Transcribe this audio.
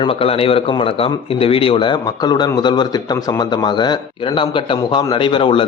மக்கள் அனைவருக்கும் வணக்கம். இந்த வீடியோவில் மக்களுடன் முதல்வர் திட்டம் சம்பந்தமாக இரண்டாம் கட்ட முகாம் நடைபெற உள்ளது.